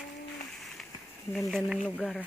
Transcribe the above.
Ang ganda ng lugar.